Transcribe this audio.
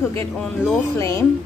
Cook it on low flame.